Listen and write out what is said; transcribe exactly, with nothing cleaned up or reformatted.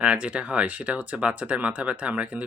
যেটা হয় সেটা হচ্ছে বাচ্চাদের মাথা ব্যথা আমরা কিন্তু।